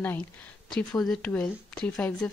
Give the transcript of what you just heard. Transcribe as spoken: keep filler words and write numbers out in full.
nine three four za twelve three five za.